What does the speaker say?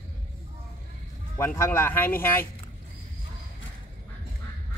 Hoành thân là 22.